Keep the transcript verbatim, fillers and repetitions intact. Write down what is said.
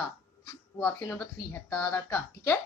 वो option number three है तारका, ठीक है।